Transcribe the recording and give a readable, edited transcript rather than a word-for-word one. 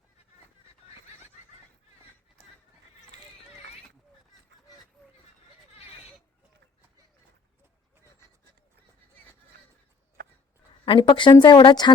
आणि पक्ष्यांचा एवढा छान.